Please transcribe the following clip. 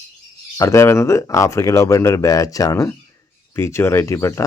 അടുത്ത വരുന്നത് African love ബേർഡിന്റെ ഒരു ബാച്ചാണ്. പീച്ച് വെറൈറ്റിപ്പെട്ട.